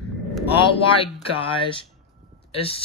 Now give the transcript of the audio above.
Alright guys, it's